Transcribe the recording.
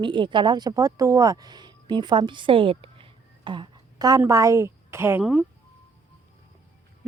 มีเอกลักษณ์เฉพาะตัว มีความพิเศษ ก้านใบแข็ง